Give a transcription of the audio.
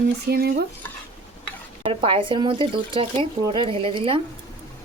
মিশিয়ে নেব। আর পায়েসের মধ্যে দুধটাকে পুরোটা ঢেলে দিলাম।